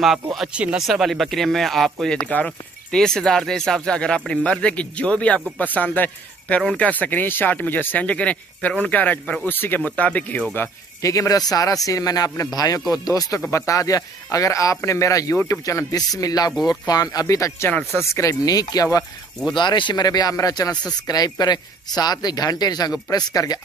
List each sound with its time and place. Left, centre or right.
0.0 s speech: centre
0.5 s speech: centre
0.7 s speech: centre
2.2 s speech: left
2.9 s speech: centre
11.0 s speech: left
13.5 s speech: left
20.3 s speech: left
21.1 s speech: left